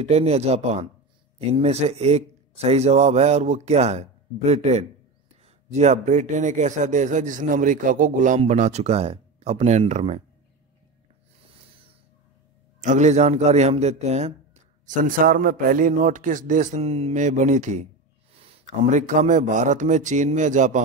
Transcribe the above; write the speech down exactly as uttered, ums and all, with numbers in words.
Britain या Japan? इनमें से एक सही जवाब है और वो क्या है? ब्रिटेन। जी हाँ, ब्रिटेन एक ऐसा देश है जिसने अमेरिका को गुलाम बना चुका है अपने अंडर में। अगली जानकारी हम देते हैं, संसार में पहली नोट किस देश में बनी थी? अमेरिका में, भारत में, चीन में या जापान?